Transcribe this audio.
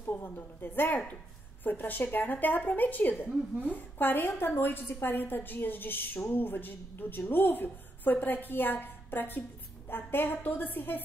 O povo andou no deserto foi para chegar na Terra Prometida. 40 noites e 40 dias de chuva, do dilúvio, foi para que a terra toda se